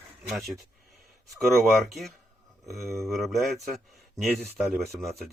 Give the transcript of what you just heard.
Значить, скороварки виробляється не зі сталі 18.